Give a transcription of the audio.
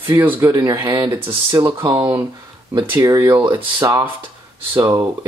Feels good in your hand. It's a silicone material. It's soft, so